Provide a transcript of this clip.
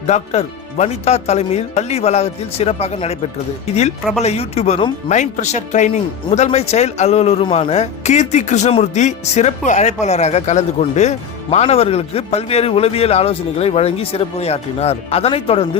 Doctor Vanitha தலைமையில் பள்ளி வளாகத்தில் சிறப்பாக நடைபெற்றது. இதில் பிரபல யூடியூபரும் mind pressure training முதன்மை செயல் அலுவலருமான கீர்த்தி கிருஷ்ணமூர்த்தி சிறப்பு அழைப்பாளராக கலந்து கொண்டு மாணவர்களுக்கு பல்வேறு உளவியல் ஆலோசனைகளை வழங்கி சிறப்புரையாற்றினார். அதனைத் தொடர்ந்து